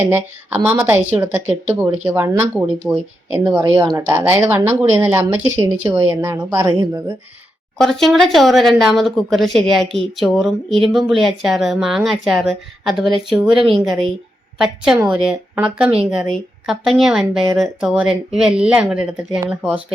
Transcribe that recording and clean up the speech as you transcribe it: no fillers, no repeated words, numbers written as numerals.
തന്നെ അമ്മാമ്മ തയ്ച്ചു കൊടുത്ത കെട്ടുപോളിക്ക് വണ്ണം കൂടിപ്പോയി എന്ന് പറയുവാണ് കേട്ടോ. അതായത് വണ്ണം കൂടിയെന്നല്ല, അമ്മച്ചി ക്ഷീണിച്ചു പോയി എന്നാണ് പറയുന്നത്. കുറച്ചും കൂടെ ചോറ് രണ്ടാമത് കുക്കറിൽ ശരിയാക്കി ചോറും ഇരുമ്പും പുളി അച്ചാറ്, മാങ്ങ അച്ചാറ്, അതുപോലെ ചൂര മീൻകറി, പച്ചമോര്, ഉണക്ക മീൻകറി, കപ്പങ്ങ വൻപയർ തോരൻ ഇവയെല്ലാം കൂടെ എടുത്തിട്ട് ഞങ്ങൾ.